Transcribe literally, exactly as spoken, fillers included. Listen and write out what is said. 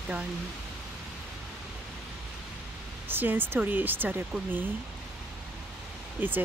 씨엔스토리 시절의 꿈이 이제.